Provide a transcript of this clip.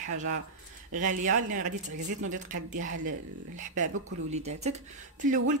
حاجة غالية اللي غادي تعجزي تنوضي تقديها لحبابك ولوليداتك. في الأول.